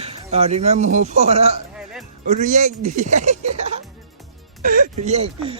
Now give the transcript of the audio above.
เอาเด็กน้อยโมโหพ่อแล้ว ให้เล่น โอ้ดูแยกดูแยกดูแยก